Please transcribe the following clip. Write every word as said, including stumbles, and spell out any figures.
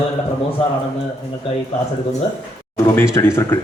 പ്രമോദ് സാറാണെന്ന് നിങ്ങൾക്കായി ക്ലാസ് എടുക്കുന്നത്. Mathrubhumi study circle.